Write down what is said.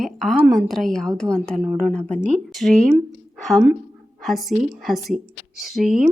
ಆ ಮಂತ್ರ ಯಾವುದು ಅಂತ ನೋಡೋಣ ಬನ್ನಿ. ಶ್ರೀಂ ಹಂ ಹಸಿ ಹಸಿ ಶ್ರೀಂ.